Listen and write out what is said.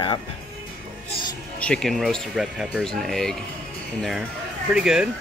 Chicken, roasted red peppers, and egg in there. Pretty good.